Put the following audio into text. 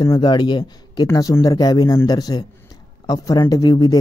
में गाड़ी है। कितना सुंदर केबिन अंदर से। अब फ्रंट व्यू भी।